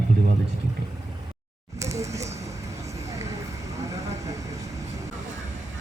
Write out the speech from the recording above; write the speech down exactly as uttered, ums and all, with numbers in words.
പ്രതിപാദിച്ചിട്ടുണ്ട്.